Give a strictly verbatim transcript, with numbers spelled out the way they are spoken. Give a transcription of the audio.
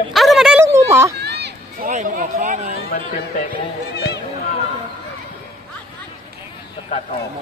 อ้าวทำไมได้ลูกมุมเหรอ ใช่มันออกข้างไง มันเต็มเตะมุมเตะ สกัดออก